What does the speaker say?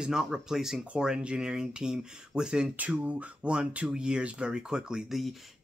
Is not replacing core engineering team within 2 years very quickly. The